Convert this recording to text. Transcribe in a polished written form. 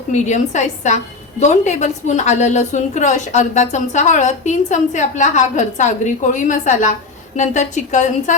Medium साईजचा, 2 tablespoon आलं लसूण क्रश, अर्धा चमचा हळद, 3 चमचे आपला हा घरचा आगरी कोळी मसाला, नंतर चिकनचा.